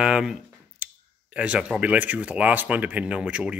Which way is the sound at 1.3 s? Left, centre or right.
Centre.